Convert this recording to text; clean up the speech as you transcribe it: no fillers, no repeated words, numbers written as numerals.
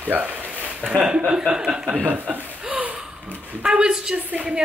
Yeah. I was just thinking the